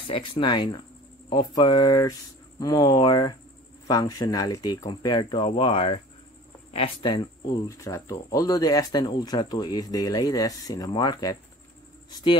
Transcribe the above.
X9 offers more functionality compared to our S10 Ultra 2. Although the S10 Ultra 2 is the latest in the market, still